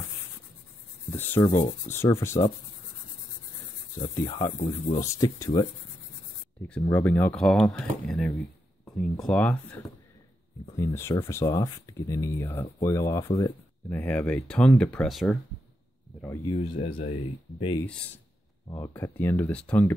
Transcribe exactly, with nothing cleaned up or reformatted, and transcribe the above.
The servo surface up so that the hot glue will stick to it. Take some rubbing alcohol and a clean cloth and clean the surface off to get any uh, oil off of it. Then I have a tongue depressor that I'll use as a base. I'll cut the end of this tongue